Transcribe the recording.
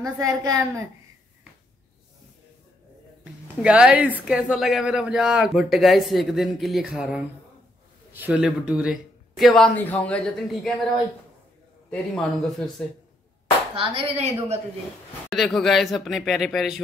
सैर करन। गाइस कैसा लगा मेरा मजाक? बट गाइस एक दिन के लिए खा रहा हूँ छोले भटूरे, इसके बाद नहीं खाऊंगा जतिन, ठीक है मेरा भाई? तेरी मानूंगा फिर से। खाने भी नहीं दूंगा तुझे। देखो गाइस अपने प्यारे प्यारे।